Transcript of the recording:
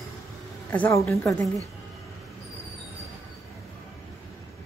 ऐसा out in कर देंगे।